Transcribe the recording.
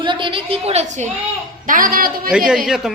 টেনে কি করেছে? দাঁড়া দাঁড়া, তোমায় দেবে। এই যে এই যে।